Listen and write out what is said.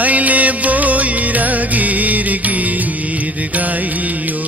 গাইলে বৈরাগীর গীত গাইও।